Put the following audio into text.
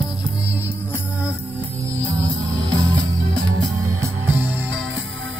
Dream of me.